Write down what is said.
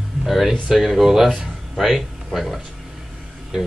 Alright, ready? So you're gonna go left, right, right, watch. Here we